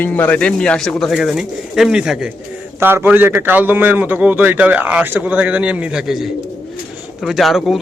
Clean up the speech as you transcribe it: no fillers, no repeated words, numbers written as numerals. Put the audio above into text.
মারা, এটা এমনি আসছে কোথা থেকে জানি, এমনি থাকে। তারপরে যে একটা কালদমের মতো কবুতর, এটা আসছে কোথা থেকে জানি, এমনি থাকে যে। তারপরে যে আরো কবুতর।